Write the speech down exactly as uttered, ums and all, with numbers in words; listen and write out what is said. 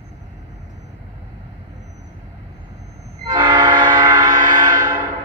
(no speech)